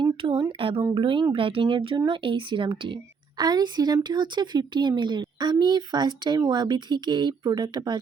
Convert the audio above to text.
Tone এবং glowing ব্রাইটিংয়ের জন্য এই সিরামটি। আর এই সিরামটি হচ্ছে 50 ml এর। আমি ফার্স্ট টাইম ওয়াবি থেকে এই প্রোডাক্টটা।